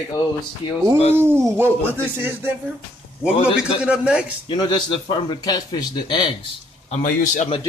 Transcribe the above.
All skills. Ooh, what this is, Denver? What we gonna be cooking up next? You know, that's the farmer catfish, the eggs. I'm gonna.